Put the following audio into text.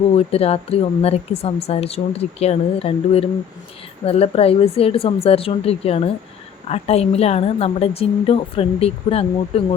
പോയിട്ട് രാത്രി 1:30-ക്ക് സംസാരിച്ചുകൊണ്ടിരിക്കുകയാണ്. രണ്ടുപേരും നല്ല പ്രൈവസി ആയിട്ട് സംസാരിച്ചുകൊണ്ടിരിക്കുകയാണ്. ആ ടൈമിലാണ് നമ്മുടെ ജിൻഡോ ഫ്രണ്ടിൽ കൂടെ അങ്ങോട്ടും ഇങ്ങോട്ടും.